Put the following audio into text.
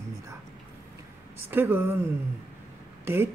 입니다. 스택은 데이터.